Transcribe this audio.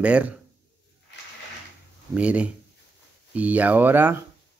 Ver. Mire. Y ahora.